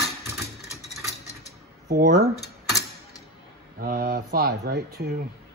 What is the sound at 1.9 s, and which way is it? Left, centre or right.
Speech, right.